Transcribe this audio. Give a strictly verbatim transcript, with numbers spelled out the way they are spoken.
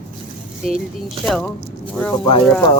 Sale din siya, oh. May papaya pa, oh.